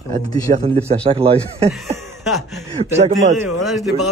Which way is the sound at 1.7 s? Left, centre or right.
Centre.